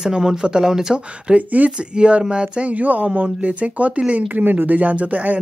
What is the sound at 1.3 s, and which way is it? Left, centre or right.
Speech, right.